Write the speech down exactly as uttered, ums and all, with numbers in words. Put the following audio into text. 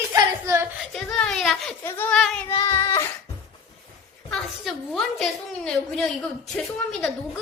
잘했어요. 죄송합니다. 죄송합니다. 아, 진짜 무한 죄송이네요. 그냥 이거 죄송합니다. 녹음.